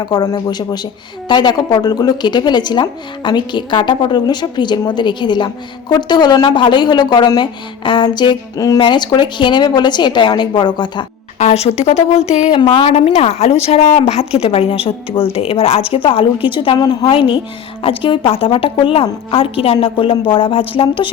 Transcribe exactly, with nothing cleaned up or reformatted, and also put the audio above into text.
গরমে বসে বসে। তাই দেখো পটলগুলো কেটে ফেলেছিলাম আমি, কাটা পটলগুলো সব ফ্রিজের মধ্যে রেখে দিলাম। করতে হলো না, ভালোই হলো গরমে যে ম্যানেজ করে খেয়ে নেবে বলেছে, এটাই অনেক বড় কথা। আর সত্যি কথা বলতে মা আর আমি না আলু ছাড়া ভাত খেতে পারি না সত্যি বলতে। এবার আজকে তো আলুর কিছু তেমন হয়নি, আজকে ওই পাতা বাটা করলাম, আর কি রান্না করলাম, বড়া ভাজলাম তো।